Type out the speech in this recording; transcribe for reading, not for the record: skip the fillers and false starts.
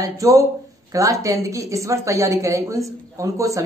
जो class 10th की इस वर्ष तैयारी करेंगे उनको सभी।